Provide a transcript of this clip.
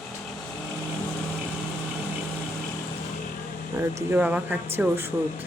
আর ওদিকে বাবা খাচ্ছে ওষুধ।